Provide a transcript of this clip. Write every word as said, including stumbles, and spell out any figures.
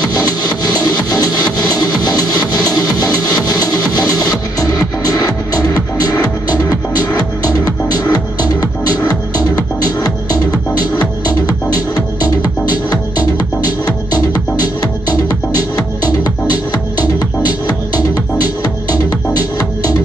(no speech)